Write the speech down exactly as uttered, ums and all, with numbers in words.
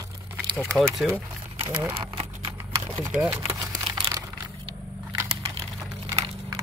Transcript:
It's all colored too. All right. I'll take that.